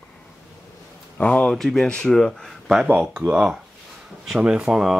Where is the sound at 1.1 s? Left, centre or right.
Centre.